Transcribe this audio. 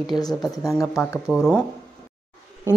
டீட்டெயில்ஸை பற்றி தாங்க பார்க்க போகிறோம்.